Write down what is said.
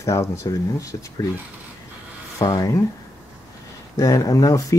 Thousandths of an inch. That's pretty fine. Then I'm now feeding.